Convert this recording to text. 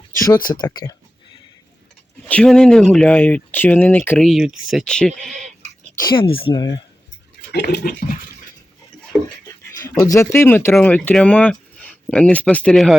Що це таке? Чи вони не гуляють, чи вони не криються, чи. Я не знаю. От за тими трьома не спостерігаю.